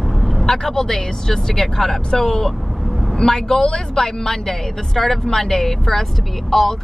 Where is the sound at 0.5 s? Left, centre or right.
Centre.